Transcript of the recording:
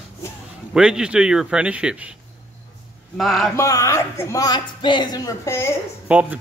Where'd you do your apprenticeships? Mark. Mark Spares and Repairs. Bob the